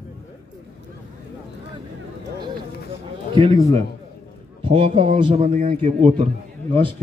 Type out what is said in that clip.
Kelingizlar. Tovoqqa olishaman degan kelib o'tir. Yosh.